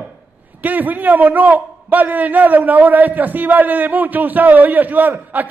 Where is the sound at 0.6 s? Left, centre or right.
Right.